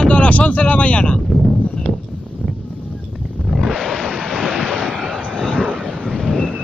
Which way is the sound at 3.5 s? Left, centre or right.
Centre.